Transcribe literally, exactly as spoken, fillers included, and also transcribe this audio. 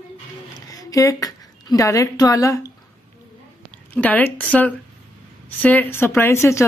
एक डायरेक्ट वाला, direct sir से सप्लाई से चल।